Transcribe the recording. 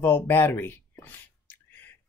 Volt battery.